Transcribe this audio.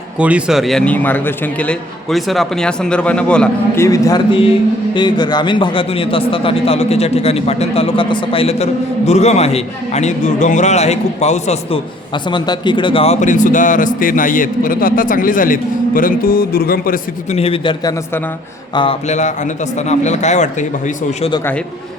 कोळी sir यांनी मार्गदर्शन केले. कोळी सर, आपण या संदर्भानं बोला की विद्यार्थी हे ग्रामीण भागातून येत असतात आणि तालुक्याच्या ठिकाणी, पाटण तालुका तसं पाहिलं तर दुर्गम आहे आणि डोंगराळ आहे, खूप पाऊस असतो. असं म्हणतात की इकडं गावापर्यंतसुद्धा रस्ते नाही आहेत, परंतु आता चांगले झालेत. परंतु दुर्गम परिस्थितीतून हे विद्यार्थी आणत असताना, आपल्याला आणत असताना आपल्याला काय वाटतं? हे भावी संशोधक आहेत.